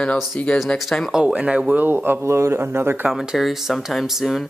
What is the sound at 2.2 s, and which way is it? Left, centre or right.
Speech, right.